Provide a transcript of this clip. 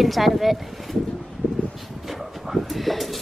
Inside of it.